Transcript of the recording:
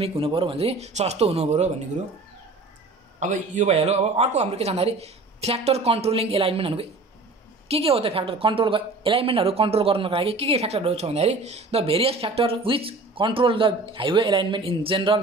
हुनु पऱ्यो भने चाहिँ सस्तो हुनु पऱ्यो भन्ने कुरो। अब यो भइहाल्यो। अब अर्को हाम्रो के छ भन्दाखेरि factor controlling alignment भनेको के के हो त? फ्याक्टर कन्ट्रोल, एलाइनमेन्टहरू कन्ट्रोल गर्नको लागि के के फ्याक्टरहरू छ भन्दाखेरि the various factor which control the highway alignment in general.